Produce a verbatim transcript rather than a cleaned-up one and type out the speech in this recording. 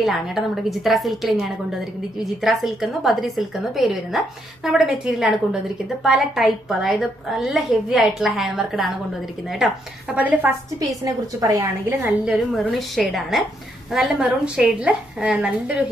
ആണ് കേട്ടോ. നമ്മുടെ വിചിത്ര സിൽക്കിൽ തന്നെയാണ് കൊണ്ടുവന്നിരിക്കുന്നത്. വിചിത്ര സിൽക്ക് എന്നോ ബദ്രി സിൽക്ക് എന്നോ പേര് വരുന്ന നമ്മുടെ മെറ്റീരിയലാണ് കൊണ്ടുവന്നിരിക്കുന്നത്. പല ടൈപ്പ്, അതായത് നല്ല ഹെവി ആയിട്ടുള്ള ഹാൻഡ് വർക്കഡാണ് കൊണ്ടുവന്നിരിക്കുന്നത് കേട്ടോ. അപ്പൊ അതിൽ ഫസ്റ്റ് പീസിനെ കുറിച്ച് പറയുകയാണെങ്കിൽ നല്ലൊരു മെറൂണിഷ് ഷെയ്ഡാണ്. നല്ല മെറൂൺ ഷെയ്ഡിൽ നല്ലൊരു.